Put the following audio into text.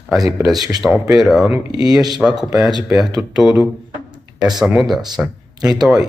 As empresas que estão operando, e a gente vai acompanhar de perto toda essa mudança. Então aí,